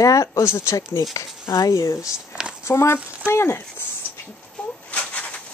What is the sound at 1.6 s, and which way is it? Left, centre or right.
Speech, left.